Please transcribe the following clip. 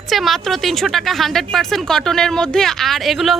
মাত্র 300 টাকা, 100% কটনের মধ্যে। আর এগুলো।